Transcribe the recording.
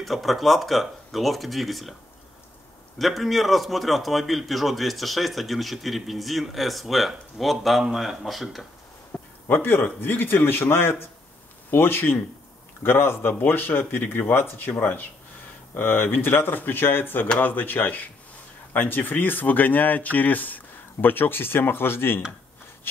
Это прокладка головки двигателя. Для примера рассмотрим автомобиль Peugeot 206 1.4 бензин SV. Вот данная машинка. Во-первых, двигатель начинает очень гораздо больше перегреваться, чем раньше. Вентилятор включается гораздо чаще. Антифриз выгоняет через бачок системы охлаждения.